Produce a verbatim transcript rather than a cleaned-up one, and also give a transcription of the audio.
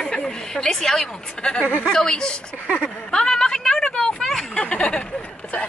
Lissy, hou je mond. Zoiets. Mama, mag ik nou naar boven? Dat zou echt